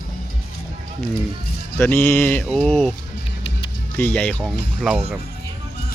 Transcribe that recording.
ตัวนี้โอ้ พี่ใหญ่ของเราครับ